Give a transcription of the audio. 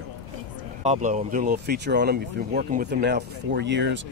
Pablo, I'm doing a little feature on him. You've been working with him now for 4 years.